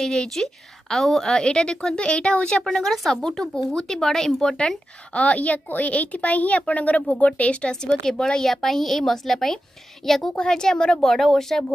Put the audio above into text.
ହେଇଯାଇଛି। ଆଉ ଏଇଟା ଦେଖନ୍ତୁ, ଏଇଟା ହେଉଛି ଆପଣଙ୍କର ସବୁଠୁ ବହୁତ ହି ବଡ଼ ଇମ୍ପୋର୍ଟାଣ୍ଟ। ୟାକୁ ଏଇଥିପାଇଁ ହିଁ ଆପଣଙ୍କର ଭୋଗ ଟେଷ୍ଟ ଆସିବ, କେବଳ ୟା ପାଇଁ ହିଁ, ଏଇ ମସଲା ପାଇଁ। ୟାକୁ କୁହାଯାଏ ଆମର ବଡ଼ ଓଷା।